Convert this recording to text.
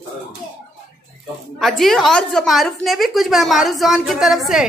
अजी और जो मारूफ ने भी कुछ, मारूफ जवान की तरफ से।